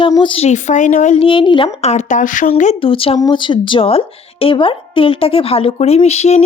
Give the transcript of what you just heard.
চামচ refine oil নিয়ে নিলাম আর তার সঙ্গে 2 চামচ জল। এবার তেলটাকে ভালো করে মিশিয়ে।